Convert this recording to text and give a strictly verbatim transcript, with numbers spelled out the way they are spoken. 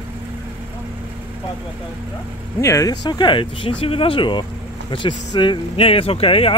Padła ta ostra? Nie, jest okej, tu się nic nie wydarzyło. Znaczy, nie jest okej, ale...